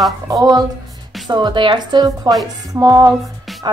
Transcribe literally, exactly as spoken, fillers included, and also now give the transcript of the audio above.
Half old, so they are still quite small.